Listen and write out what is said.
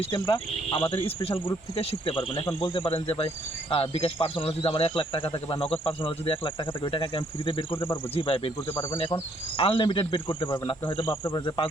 সিস্টেমটা আমাদের special group থেকে শিখতে পারবেন। এখন বলতে পারেন যে ভাই, বিকাশ পার্সোনাল যদি আমার 1 লাখ টাকা থাকে বা নগদ পার্সোনাল যদি 1 লাখ টাকা থাকে, ওই টাকাকে আমি ফ্রিতে বের করতে পারবো? জি ভাই, বের করতে পারবেন। এখন আনলিমিটেড বের করতে পারবেন। আপনি হয়তো ভাবতে পারেন যে 5